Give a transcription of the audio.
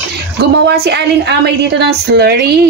Gumawa si Aling Amay dito ng slurry.